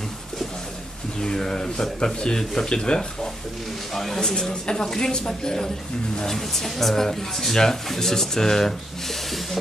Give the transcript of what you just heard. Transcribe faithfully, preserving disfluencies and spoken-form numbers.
Du euh, pa- papier, papier de verre. Was ist das? Einfach grünes Papier oder? Nein. Äh, Spezielles Papier? Ja, es ist äh,